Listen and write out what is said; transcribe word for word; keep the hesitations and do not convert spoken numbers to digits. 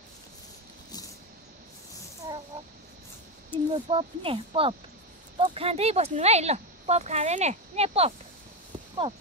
तिम्रो पप ने पप पप खाँदै बस्नु है ल, पप खाँदैन ने पप पप।